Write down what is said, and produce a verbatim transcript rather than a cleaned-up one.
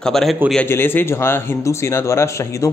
खबर है कोरिया जिले से, जहां हिंदू सेना द्वारा शहीदों।